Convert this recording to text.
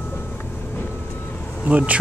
Would.